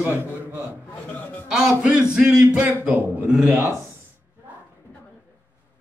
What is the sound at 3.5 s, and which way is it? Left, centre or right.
Speech, right.